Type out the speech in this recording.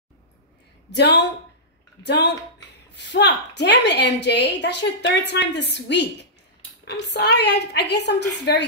Don't, fuck, damn it, MJ. That's your third time this week. I'm sorry, I guess I'm just very